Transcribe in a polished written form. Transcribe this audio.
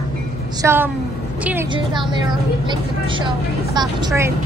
Some teenagers down there are making a big show about the train.